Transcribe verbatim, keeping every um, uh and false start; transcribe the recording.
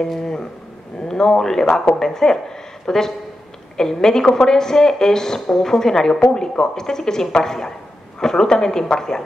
No le va a convencer. Entonces, el médico forense es un funcionario público, este sí que es imparcial, absolutamente imparcial.